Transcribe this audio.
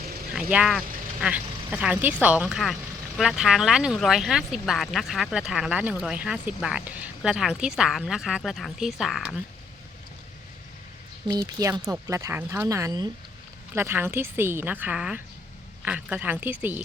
หายากอ่ะกระถางที่2ค่ะ กระถางละ 150 บาทนะคะ กระถางละ 150 บาท กระถางที่3นะคะ กระถางที่3มีเพียง 6 กระถางเท่านั้น กระถางที่4นะคะ อ่ะกระถางที่